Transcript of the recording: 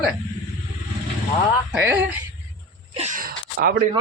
ને? હા. હે, આપણી.